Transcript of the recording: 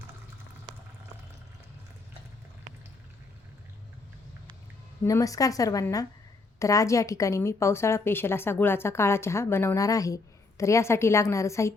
नमस्कार सर्वांना. तर आज या ठिकाणी मी पावसाळा स्पेशल असा गुळाचा काळा चहा बनवणार आहे. तर यासाठी लागणारं साहित्य.